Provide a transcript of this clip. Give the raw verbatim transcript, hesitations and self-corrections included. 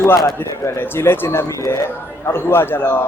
ရတာဖြစ်တဲ့အတွက်လည်းကျေလဲကျေနပ်မိတယ်နောက်တစ်ခုကကျတော့။